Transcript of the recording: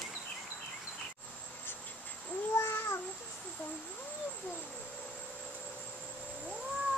Wow, this is amazing. Wow.